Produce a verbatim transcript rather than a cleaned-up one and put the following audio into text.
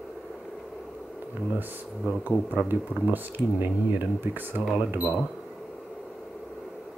Tohle s velkou pravděpodobností není jeden pixel, ale dva.